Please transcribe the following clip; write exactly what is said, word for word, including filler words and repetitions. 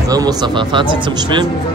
So, Mustafa, Fazit zum Spiel?